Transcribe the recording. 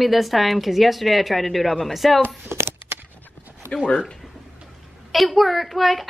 Me this time, because yesterday I tried to do it all by myself. It worked. It worked. Like,